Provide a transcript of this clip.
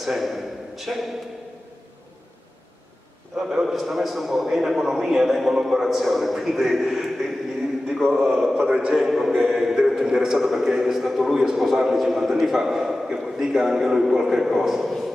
Sempre. C'è. Vabbè, oggi sta messa un po' è in economia ed è in collaborazione, quindi dico a Padre Genco, che è diretto interessato perché è stato lui a sposarli 50 anni fa, che dica anche lui qualche cosa.